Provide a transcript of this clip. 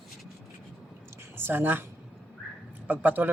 Sana pagpatuloy.